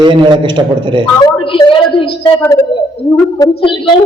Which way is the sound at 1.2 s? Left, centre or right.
Centre.